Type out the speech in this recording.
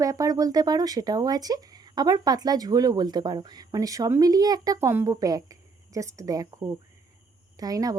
ব্যাপার বলতে পারো, সেটাও আছে, আবার পাতলা ঝোলও বলতে পারো, মানে সব মিলিয়ে একটা combo pack. Just দেখো, তাই না?